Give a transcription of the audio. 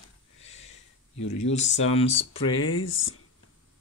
You use some sprays.